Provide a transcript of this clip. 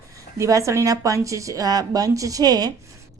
દિવાસળીના bunch છે.